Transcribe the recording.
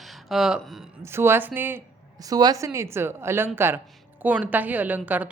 सुवासिनीचं अलंकार, कोणताही अलंकार.